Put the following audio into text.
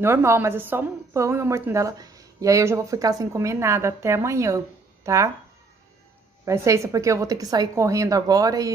Normal, mas é só um pão e uma mortadela. E aí eu já vou ficar sem comer nada até amanhã, tá? Vai ser isso porque eu vou ter que sair correndo agora e